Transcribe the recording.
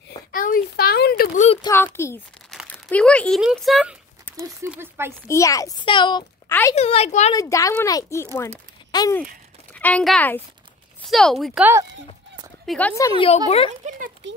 And we found the blue Takis. We were eating some. They're super spicy. Yeah, so I just like want to die when I eat one. And guys, so we got some yogurt.